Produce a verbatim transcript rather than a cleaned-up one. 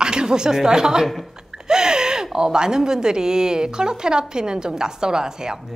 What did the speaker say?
안 해보셨어요? 네. 어, 많은 분들이 컬러 테라피는 좀 낯설어 하세요. 네.